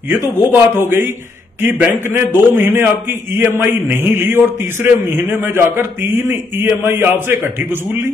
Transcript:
ये तो वो बात हो गई कि बैंक ने 2 महीने आपकी ईएमआई नहीं ली और तीसरे महीने में जाकर 3 ईएमआई आपसे इकट्ठी वसूल ली।